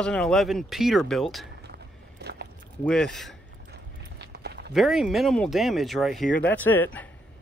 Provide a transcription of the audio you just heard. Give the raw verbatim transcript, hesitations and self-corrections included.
eleven Peterbilt with very minimal damage right here. That's it.